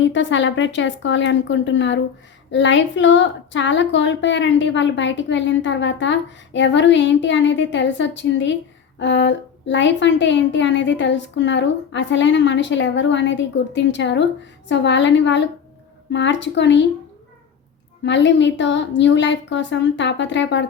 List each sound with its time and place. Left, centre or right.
0.0 s a woman's voice: left
18.0 s a woman's voice: left